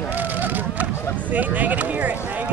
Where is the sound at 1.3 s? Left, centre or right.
Right.